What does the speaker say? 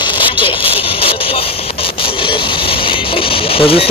Because this